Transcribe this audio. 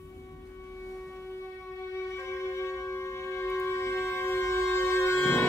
(no speech)